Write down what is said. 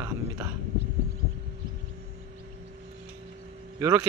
합니다. 이렇게.